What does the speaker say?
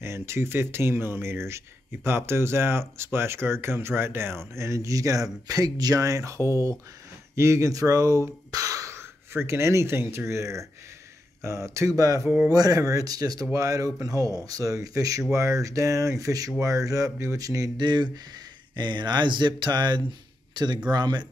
and two 15 millimeters. You pop those out, SplashGard comes right down, and you got a big giant hole. You can throw freaking anything through there. 2x4, whatever. It's just a wide open hole. So you fish your wires down, you fish your wires up, do what you need to do. And I zip tied to the grommet.